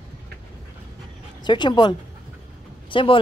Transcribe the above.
Search yung ball. Same ball.